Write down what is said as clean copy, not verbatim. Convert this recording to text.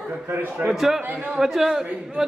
Cut it straight. Watch out! Watch out!